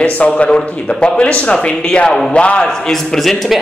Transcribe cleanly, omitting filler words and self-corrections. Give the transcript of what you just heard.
100 crore थी। The population of India was, is present में।